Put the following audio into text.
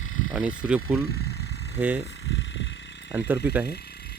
आणि सूर्यफूल हे आंतरपीक आहे.